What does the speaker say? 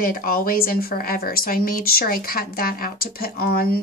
Always and Forever. So I made sure I cut that out to put on